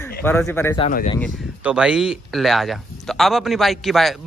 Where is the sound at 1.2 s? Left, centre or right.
Centre.